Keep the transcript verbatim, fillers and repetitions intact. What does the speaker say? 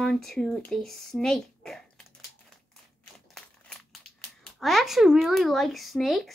On to the snake. I actually really like snakes.